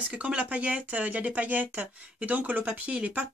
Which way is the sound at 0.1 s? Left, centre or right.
Right.